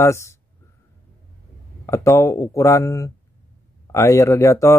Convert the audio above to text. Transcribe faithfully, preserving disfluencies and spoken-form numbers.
Atau ukuran air radiator.